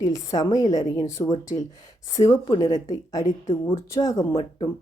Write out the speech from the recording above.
சமையலறையின் சுவற்றில் சிவப்பு நிறத்தை அடித்து உற்சாகம் மட்டும்.